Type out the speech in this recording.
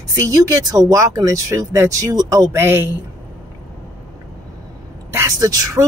See, you get to walk in the truth that you obey. That's the truth.